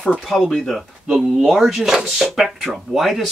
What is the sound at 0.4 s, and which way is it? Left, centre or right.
Speech, centre.